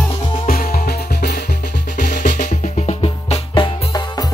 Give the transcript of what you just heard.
(no speech)